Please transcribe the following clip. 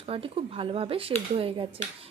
কড়াটি খুব ভালোভাবে সেদ্ধ হয়ে গেছে।